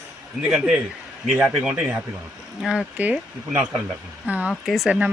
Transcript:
ఎందుకంటే మీరు హ్యాపీగా ఉంటే నేను హ్యాపీగా ఉంటాను. ఇప్పుడు నమస్కారం పెడుతున్నాను. Okay sir.